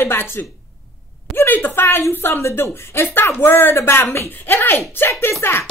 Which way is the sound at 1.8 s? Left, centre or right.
Left.